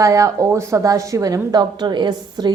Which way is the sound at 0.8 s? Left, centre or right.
Right.